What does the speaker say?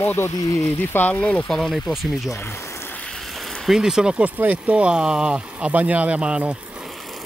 Modo di farlo, lo farò nei prossimi giorni. Quindi sono costretto a bagnare a mano.